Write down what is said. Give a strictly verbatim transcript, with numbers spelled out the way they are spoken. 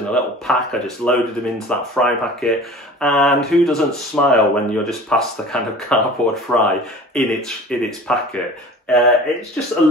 In a little pack. I just loaded them into that fry packet, and who doesn't smile when you're just past the kind of cardboard fry in its in its packet? Uh, it's just a